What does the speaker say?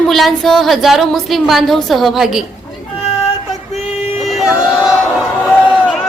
मुलांसह हजारो मुस्लिम बांधव सहभागी. तकबीर.